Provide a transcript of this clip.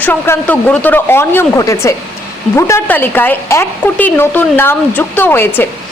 সংক্রান্ত গুরুতর অনিয়ম ঘটেছে। ভোটার তালিকায় 1 কোটি নতুন নাম যুক্ত হয়েছে।